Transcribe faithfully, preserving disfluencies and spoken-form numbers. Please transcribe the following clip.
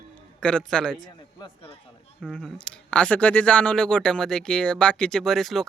करत चालायचं. ध्येय नाही, प्लस करत चालायचं. हम्म, हम्म. असं कधी जाणवलं गोट्यामध्ये की बाकीचे बरेच लोक?